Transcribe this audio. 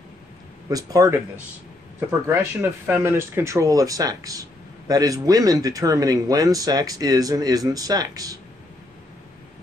Was part of this. The progression of feminist control of sex. That is, women determining when sex is and isn't sex.